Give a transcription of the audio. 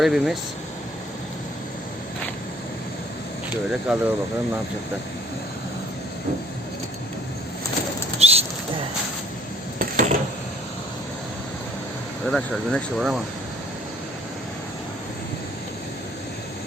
Garibimiz. Şöyle kaldıralım bakalım ne yapacaklar. Arkadaşlar güneş de var ama.